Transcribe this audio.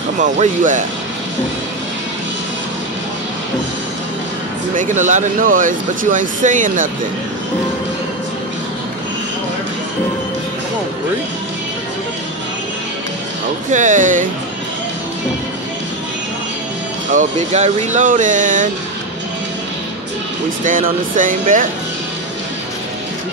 Come on, where you at? You making a lot of noise, but you ain't saying nothing. Come on, Bree. Okay. Oh, big guy reloading. We stand on the same bet.